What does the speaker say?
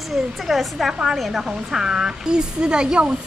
这个是在花莲的红茶，一丝的柚子。